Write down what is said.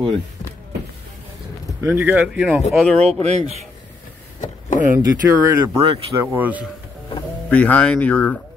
Then you got, you know, other openings and deteriorated bricks that was behind your